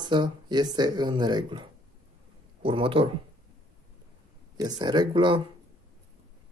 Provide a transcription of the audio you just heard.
Este în regulă. Următorul. Este în regulă.